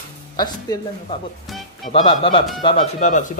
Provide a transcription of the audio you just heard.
Astil lang yung kabot. Oh, babab, babab, si babab, si babab, si.